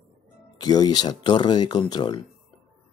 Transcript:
Que hoy esa torre de control.